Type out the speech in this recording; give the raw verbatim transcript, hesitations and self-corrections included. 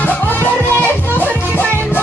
Обережно перекидаємо.